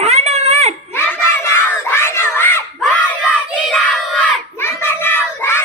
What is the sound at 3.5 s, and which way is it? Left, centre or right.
Crowd, centre.